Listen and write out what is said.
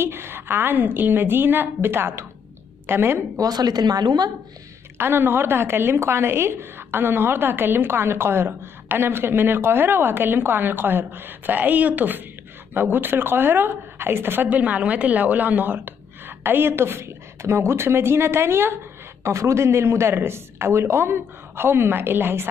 عن المدينة بتاعته. تمام؟ وصلت المعلومة؟ أنا النهاردة هكلمكم عن إيه؟ أنا النهاردة هكلمكم عن القاهرة. أنا من القاهرة وهكلمكم عن القاهرة، فأي طفل موجود في القاهرة هيستفاد بالمعلومات اللي هقولها النهاردة. أي طفل موجود في مدينة تانية المفروض إن المدرس أو الأم هما اللي هيساعدوا.